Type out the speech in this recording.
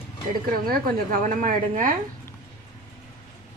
எடுக்கிறவங்க கொஞ்சம் கவனமாக எடுங்க.